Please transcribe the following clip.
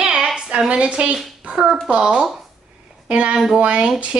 Next, I'm going to take purple and I'm going to